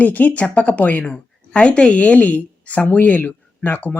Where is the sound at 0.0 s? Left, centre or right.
Centre.